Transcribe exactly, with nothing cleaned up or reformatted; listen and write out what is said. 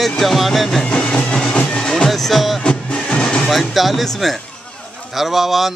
जमाने में उन्नीस सौ पैंतालीस में धर्मावान।